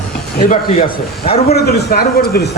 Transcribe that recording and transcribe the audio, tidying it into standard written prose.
এবার ঠিক আছে, আর উপরে তুলিস না, আর উপরে তুলিস।